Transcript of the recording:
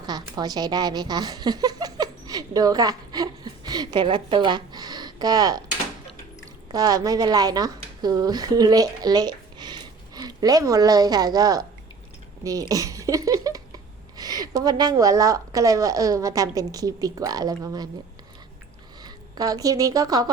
ค่ะ พอใช้ได้ไหมคะ ดูค่ะ แต่ละตัว ก็ไม่เป็นไรเนาะคือเละเละ เละหมดเลยค่ะ ก็ นี่ ก็มานั่งหัวเราะก็เลยว่าเออมาทำเป็นคลิปดีกว่าอะไรประมาณเนี้ย ก็คลิปนี้ก็ขอ